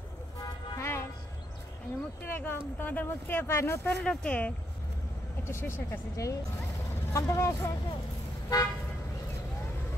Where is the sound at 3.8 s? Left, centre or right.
Centre.